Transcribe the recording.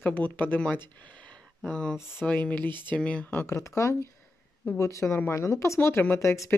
Будут поднимать своими листьями агроткань. Будет все нормально. Ну, посмотрим, это эксперимент.